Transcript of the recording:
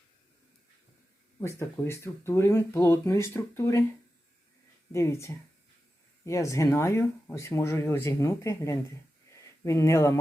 Ось такої структури, він плотної структури. Дивіться, я згинаю, ось можу його зігнути, гляньте. Він не ламається.